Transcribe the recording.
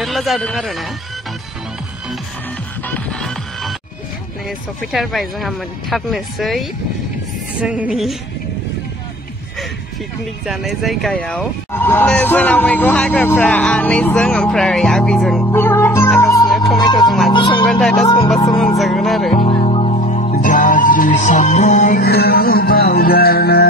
मेरला जादों आरोना। नै सफैथारबाय जोंहा, मोनथारनोसै जोंनि पिकनिक जानाय जायगायाव। जोंना मैगं हाग्राफ्रा आनैजों ओमफ्राय आबैजों हागासिनो। टमेट'जों माजों संगोन दा संबासो मोनजागोन आरो। गाज्रि साननायखौ बावगारना।